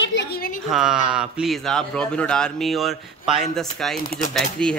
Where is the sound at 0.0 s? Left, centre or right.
Left.